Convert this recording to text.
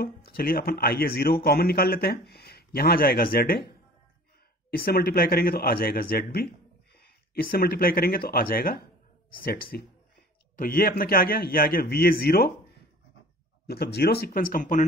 चलिए अपन IA0 को common निकाल लेते हैं। यहां आ जाएगा ZA, इससे मल्टीप्लाई करेंगे तो आ जाएगा ZB, इससे मल्टीप्लाई करेंगे तो आ जाएगा ZC। तो ये अपना क्या आ गया, ये आ गया VA0, मतलब zero sequence component.